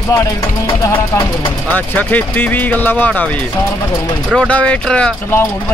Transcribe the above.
बाड़े भी करूंगा तो हरा काम करूंगा। अच्छा, खेती भी गल्ला बाड़ा भी सारा तो करूंगा। रोटावेटर चलाऊंगा।